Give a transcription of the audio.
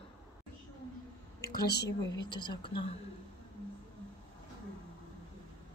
Красивый вид из окна.